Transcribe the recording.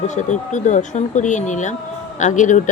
সাথে একটু দর্শন করিয়ে নিলাম। আগের ওটা।